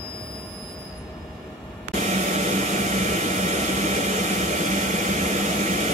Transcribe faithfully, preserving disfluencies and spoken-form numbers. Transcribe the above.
(no speech)